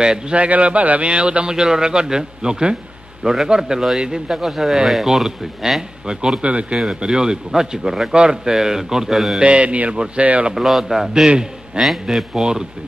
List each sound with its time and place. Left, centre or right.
0.0 s a man's voice: right
0.4 s a man's voice: right
1.0 s a man's voice: right
4.3 s speech: centre
7.0 s a man's voice: right
9.1 s speech: centre
9.4 s a man's voice: right
10.1 s a man's voice: right
10.5 s speech: centre
11.2 s a man's voice: right
11.8 s speech: centre